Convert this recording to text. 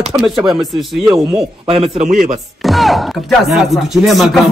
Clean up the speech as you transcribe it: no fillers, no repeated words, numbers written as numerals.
Atamesha bayameseshe ye omo bayamesera mu yebase. Ntabwo dukeneye amagambo.